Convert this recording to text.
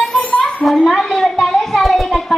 ஒரு நாள் லீவ் விட்டாலே சேலரி கட்.